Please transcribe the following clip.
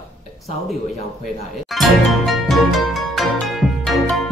စာအုပ်တွေကိုအရောင်ခွဲထားတယ်။